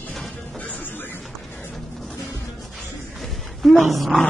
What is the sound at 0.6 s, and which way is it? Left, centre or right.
Music, left.